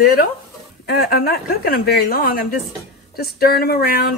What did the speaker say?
Little. I'm not cooking them very long. I'm just stirring them around.